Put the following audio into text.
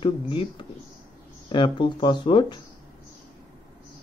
To give Apple password.